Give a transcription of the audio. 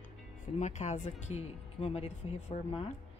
Foi numa casa que meu marido foi reformar.